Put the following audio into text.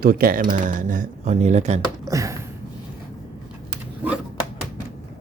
ตัวแกะมานะเอานี้แล้วกัน